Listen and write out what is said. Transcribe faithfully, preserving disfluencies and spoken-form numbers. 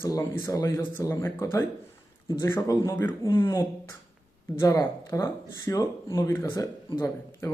ঈসা আলাইহিসসালাম, এক কথায় যে সকল নবীর উম্মত যারা, তারা স্বীয় নবীর কাছে যাবে। এবং।